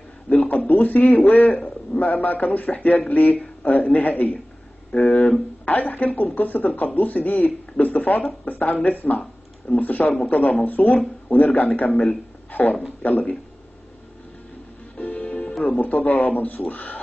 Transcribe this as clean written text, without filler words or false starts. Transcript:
للقدوسي وما كانوش في احتياج ليه نهائيا. عايز احكي لكم قصة القدوسي دي باستفاضة، بس تعالوا نسمع المستشار مرتضى منصور ونرجع نكمل حوارنا. يلا بينا. مرتضى منصور.